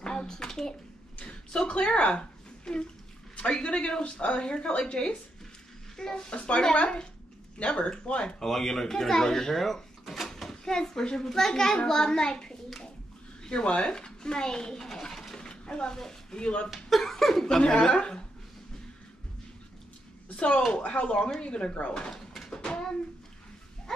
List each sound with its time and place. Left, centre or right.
0.0 s speech: centre
1.1 s a sound: left
1.7 s a woman's voice: left; by 6.3 s centre
6.3 s a child's voice: left
8.4 s speech: centre
10.5 s a child's voice: centre
15.3 s speech: left
16.7 s speech: centre
20.3 s a child's voice: left
22.1 s a sound: centre
22.5 s a sound: centre